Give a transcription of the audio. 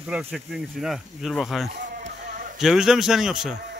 Fotoğraf çektiğin için ha. Dur bakayım. Ceviz de mi senin yoksa?